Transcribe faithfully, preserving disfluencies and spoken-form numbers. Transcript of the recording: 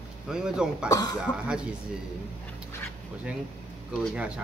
然后因为这种板子啊，它其实我先割一下下。